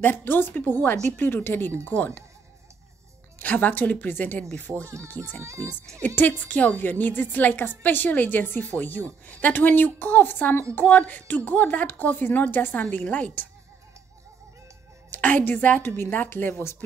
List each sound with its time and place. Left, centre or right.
0.0 s a woman's voice: left
3.3 s a woman's voice: left
5.4 s speech: right
6.0 s a woman's voice: left
15.0 s a woman's voice: left